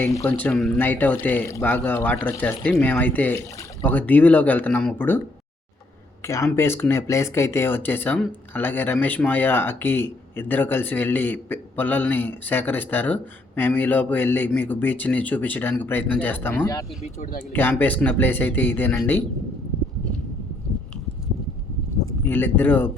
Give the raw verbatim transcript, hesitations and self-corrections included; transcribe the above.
ఇంకొంచెం నైట్ అవుతే బాగా వాటర్ వచ్చేస్తాయి. మేమైతే ఒక దీవిలోకి వెళ్తున్నాము ఇప్పుడు. క్యాంప్ వేసుకునే ప్లేస్కి అయితే వచ్చేసాం. అలాగే రమేష్ మాయ, అక్కి ఇద్దరు కలిసి వెళ్ళి పుల్లల్ని సేకరిస్తారు. మేము ఈలోపు వెళ్ళి మీకు బీచ్ని చూపించడానికి ప్రయత్నం చేస్తాము. క్యాంప్ వేసుకున్న ప్లేస్ అయితే ఇదేనండి. వీళ్ళిద్దరూ.